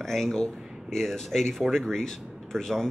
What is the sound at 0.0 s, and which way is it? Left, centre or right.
Speech, centre.